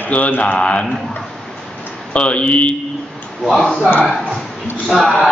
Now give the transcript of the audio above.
歌男，21。